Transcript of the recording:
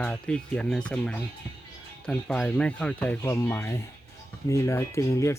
ที่เขียนในสมัย ตอนปลายไม่เข้าใจความหมาย นี้แล้วจึงเรียก